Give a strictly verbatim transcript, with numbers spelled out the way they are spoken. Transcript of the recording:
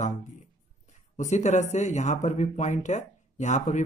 डाल दिए। उसी तरह से यहाँ पर भी पॉइंट है, यहाँ पर भी।